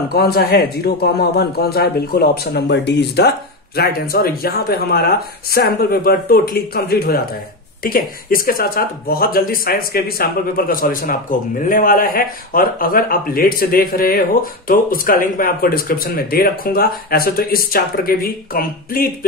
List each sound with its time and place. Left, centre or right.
0.1 s speech: left